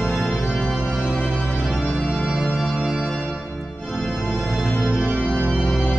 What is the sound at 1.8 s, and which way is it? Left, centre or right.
Music, left.